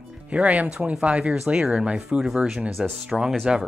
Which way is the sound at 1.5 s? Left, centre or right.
Centre.